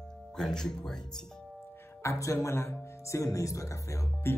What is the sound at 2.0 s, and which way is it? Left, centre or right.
Speech, left.